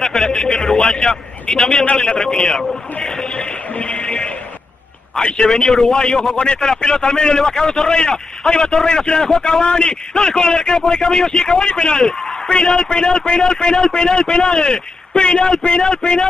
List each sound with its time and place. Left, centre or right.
0.0 s a sound: centre
0.3 s a man's voice: centre
2.4 s a man's voice: centre
3.0 s music: centre
5.4 s a man's voice: centre
6.3 s a man's voice: left
8.8 s a man's voice: centre